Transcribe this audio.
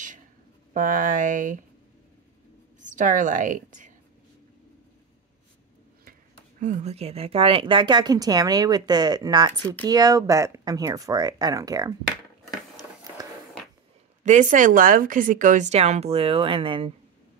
By Starlight. Ooh, look at that. That got contaminated with the not Tsukiyo, but I'm here for it. I don't care. This I love because it goes down blue and then